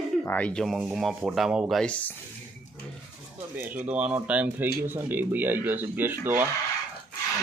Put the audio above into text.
આવી જો મંગુમાં ફોટામાં ગાઈસ. તો ભેંસો દોવાનો ટાઈમ થઈ ગયો છે ને, એ ભાઈ આવી ગયો છે ભેંસ દોવા.